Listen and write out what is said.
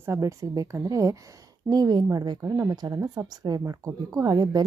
Update ಸಿಗಬೇಕಂದ್ರೆ ನೀವೇನು ಮಾಡಬೇಕು ಅಂದರೆ ನಮ್ಮ ಚಾನಲ್ನ ಸಬ್ಸ್ಕ್ರೈಬ್ ಮಾಡ್ಕೋಬೇಕು. ಹಾಗೆ ಬೆಲ್.